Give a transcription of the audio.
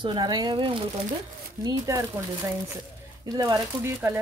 So நிறையவே உங்களுக்கு வந்து நீட்டாக இருக்கும் டிசைன்ஸு. இதில் வரக்கூடிய கலர்.